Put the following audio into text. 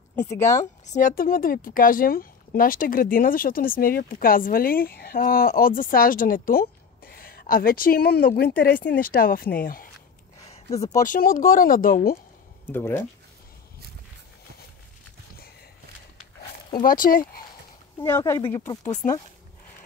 И сега смятаме да ви покажем нашата градина, защото не сме ви я показвали от засаждането. А вече има много интересни неща в нея. Да започнем отгоре надолу. Добре. Обаче няма как да ги пропусна.